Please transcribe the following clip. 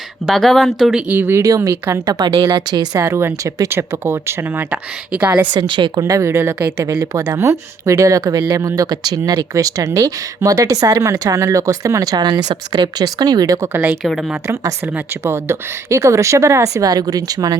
భగవంతుడు ఈ వీడియో మీ కంట పడేలా చేశారు అని చెప్పి చెప్పుకోవచ్చు అనమాట. ఇక ఆలస్యం చేయకుండా వీడియోలోకి అయితే వెళ్ళిపోదాము. వీడియోలోకి వెళ్ళే ముందు ఒక చిన్న రిక్వెస్ట్ అండి. మొదటిసారి మన ఛానల్లోకి వస్తే మన ఛానల్ని సబ్స్క్రైబ్ చేసుకుని వీడియోకి ఒక లైక్ ఇవ్వడం మాత్రం అస్సలు మర్చిపోవద్దు. ఇక వృషభ రాశి వారి గురించి మనం